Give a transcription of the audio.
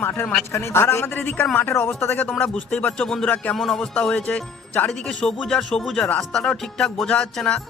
মাঠের মাঝখানে। আর আমাদের এদিককার মাঠের অবস্থা দেখে তোমরা বুঝতেই পারছো বন্ধুরা কেমন অবস্থা হয়েছে। চারিদিকে সবুজ আর সবুজ, আর রাস্তাটাও ঠিকঠাক বোঝা যাচ্ছে না।